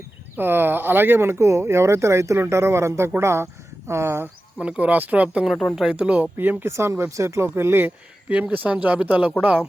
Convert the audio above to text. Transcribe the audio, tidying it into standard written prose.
అలాగే మనకు ఎవరైతే రైతులు ఉంటారో వారంతా కూడా మనకు రాష్ట్ర వ్యాప్తంగా ఉన్నటువంటి రైతులు పిఎం కిసాన్ వెబ్సైట్లోకి వెళ్ళి పిఎం కిసాన్ జాబితాలో కూడా.